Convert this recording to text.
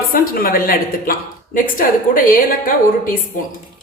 நம்ம வெல்லம் எடுத்துக்கலாம். நெக்ஸ்ட் அது கூட ஏலக்காய் 1 டீஸ்பூன்.